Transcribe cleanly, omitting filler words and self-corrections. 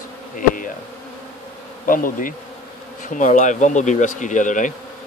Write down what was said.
A bumblebee from our live bumblebee rescue the other night.